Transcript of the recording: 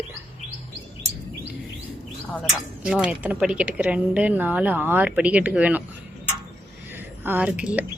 அவ்வளோதான். இன்னும் எத்தனை படிக்கட்டுக்கு? 2 4 6 படிக்கட்டுக்கு வேணும். 6க்கு இல்லை.